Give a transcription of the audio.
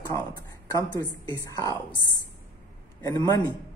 Account, come to his house, and money.